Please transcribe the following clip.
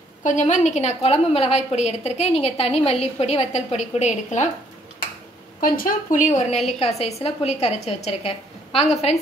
கொஞ்சமாக இன்றைக்கி நான் குழம்பு மிளகாய் பொடி எடுத்திருக்கேன். நீங்கள் தனி மல்லிப்பொடி, வத்தல் பொடி கூட எடுக்கலாம். கொஞ்சம் புளி, ஒரு நெல்லிக்காய் சைஸில் புளி கரைச்சி வச்சுருக்கேன். வாங்க ஃப்ரெண்ட்ஸ்,